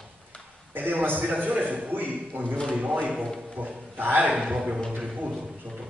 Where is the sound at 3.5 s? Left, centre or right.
Right.